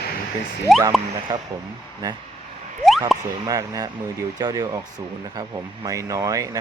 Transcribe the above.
นี่เป็นสีดำนะครับผมนะ ภาพสวยมากนะฮะมือเดียวเจ้าเดียวออกศูนย์นะครับผมไม่น้อยนะ